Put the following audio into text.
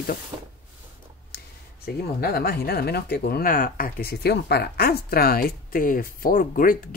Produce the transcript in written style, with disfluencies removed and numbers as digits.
Seguimos nada más y nada menos que con una adquisición para Amstrad, este For Great.